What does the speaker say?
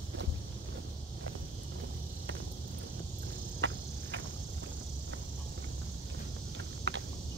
(no speech)